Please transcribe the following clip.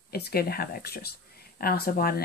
It's good to have extras. I also bought an